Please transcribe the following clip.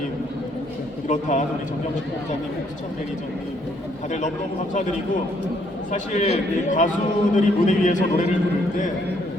비롯한 우리 정경식 본부장님, 홍수찬 매니저님 다들 너무너무 감사드리고, 사실 이 가수들이 무대 위에서 노래를 부를 때